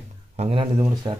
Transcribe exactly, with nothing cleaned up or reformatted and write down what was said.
അങ്ങനെയാണ് ഇതും കൂടെ സ്റ്റാർട്ട്.